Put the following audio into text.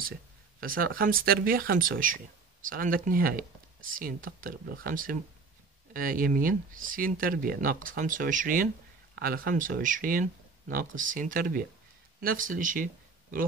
فصار 5 تربيع 25، صار عندك نهاية س تقترب للخمسة يمين س تربيع ناقص 25 على 25 ناقص س تربيع. نفس الإشي.